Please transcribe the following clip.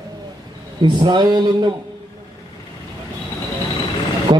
ഇസ്രായേലിനും.